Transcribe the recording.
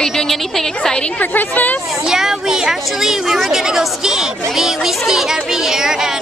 Are you doing anything exciting for Christmas? Yeah, we were gonna go skiing. We ski every year, and